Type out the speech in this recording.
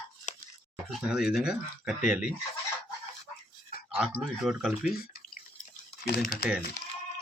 చూస్తున్నాం కదా, ఈ విధంగా కట్టేయాలి. ఆకులు ఇటు అటు కలిపి ఈ విధంగా కట్టేయాలి.